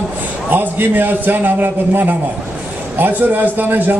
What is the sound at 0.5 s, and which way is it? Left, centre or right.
A man's voice, right.